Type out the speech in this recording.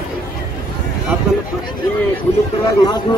आपका ये पुलिस।